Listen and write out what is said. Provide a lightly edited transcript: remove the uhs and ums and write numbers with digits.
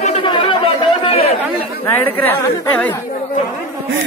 நான் எடுக்கிறேன். ஏய் வை.